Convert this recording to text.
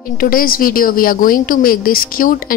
In today's video we are going to make this cute and